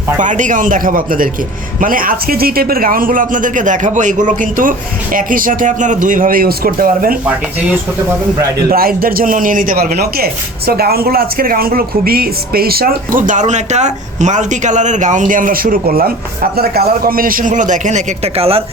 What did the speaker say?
Party gown দেখাবো আপনাদেরকে। মানে আজকে যেই টাইপের গাউনগুলো আপনাদেরকে দেখাবো, এগুলো কিন্তু একই সাথে আপনারা দুইভাবে ইউজ করতে পারবেন। পার্টিতে ইউজ করতে পারবেন, ব্রাইডাল ব্রাইডদের জন্য নিয়ে নিতে পারবেন। ওকে, সো গাউনগুলো, আজকের গাউনগুলো খুবই স্পেশাল। খুব দারুণ একটা মাল্টি কালারের গাউন দিয়ে আমরা শুরু করলাম। আপনারা কালার কম্বিনেশনগুলো দেখেন, এক একটা কালার।